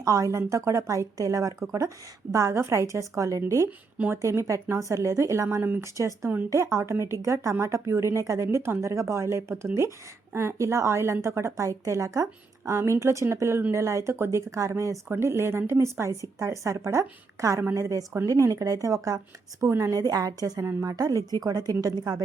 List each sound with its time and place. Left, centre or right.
0.0 s a woman's voice: right
5.8 s a woman's voice: right
6.2 s speech: right
6.5 s a woman's voice: right
19.5 s speech: right
19.9 s a woman's voice: right